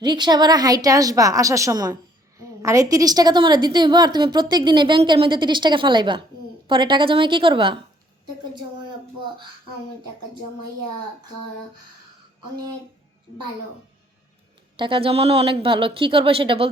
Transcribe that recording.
রিক্সা ভাড়া হাইটে আসবা আসার সময়, আর এই 30 টাকা তোমার দিতে হইব। আর তুমি প্রত্যেক দিন এই ব্যাংকের মধ্যে 30 টাকা ফালাইবা। পরে টাকা জমায় কি করবা? টাকা জমাবো আমি, টাকা জমাইয়া খাওয়া অনেক ভালো। টাকা জমানো অনেক ভালো, কি করবা সেটা বল।